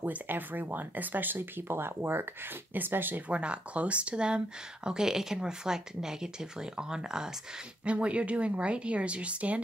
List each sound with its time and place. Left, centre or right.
0.0 s speech: right
3.3 s speech: right
7.8 s speech: right